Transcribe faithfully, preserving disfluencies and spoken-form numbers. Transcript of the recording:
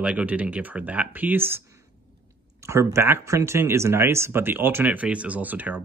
LEGO didn't give her that piece. Her back printing is nice, but the alternate face is also terrible.